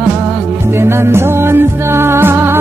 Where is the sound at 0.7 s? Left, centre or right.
Right.